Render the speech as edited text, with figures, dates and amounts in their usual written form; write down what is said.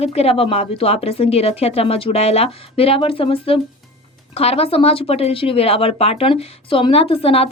કરાવવામાં આવ્યું હતું. આ પ્રસંગે રથયાત્રામાં જોડાયેલા વેરાવળ સમસ્ત ખારવા સમાજ, પટેલ શ્રી વેરાવળ પાટણ સોમનાથ સનાતન.